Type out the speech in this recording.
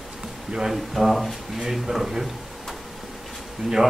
Njye banyita Mwita Roger. Njye.